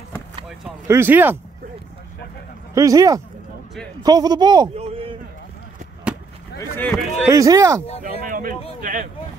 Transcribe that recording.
Who's here? Who's here? Call for the ball. Who's here?